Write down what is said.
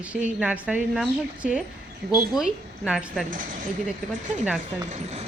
সেই নার্সারির নাম হচ্ছে গগৈ নার্সারি। এই যে দেখতে পাচ্ছ এই নার্সারিটি।